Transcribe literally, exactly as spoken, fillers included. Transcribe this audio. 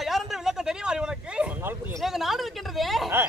யார் என்று விளக்கம் தெரியுமா உனக்கு? சொன்னால் புரியும். எங்க நாடு இருக்கின்றதே.